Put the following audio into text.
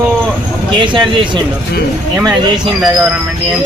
కేసీఆర్ చేసిండు, ఏమైనా చేసిందా గవర్నమెంట్? ఏం?